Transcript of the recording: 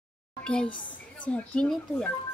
Guys, jadi ini tuh ya.